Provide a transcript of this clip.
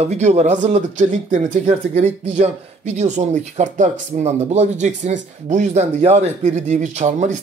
Videoları hazırladıkça linklerini teker teker ekleyeceğim. Video sonundaki kartlar kısmından da bulabileceksiniz. Bu yüzden de yağ rehberi diye bir çalma listesi.